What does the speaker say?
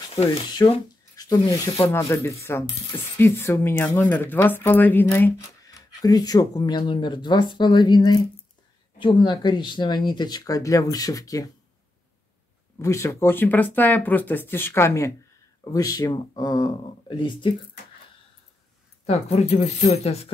Что еще? Что мне еще понадобится? Спицы у меня номер 2,5. Крючок у меня номер 2,5. Темно-коричневая ниточка для вышивки. Вышивка очень простая, просто стежками вышьем листик. Так, вроде бы все это.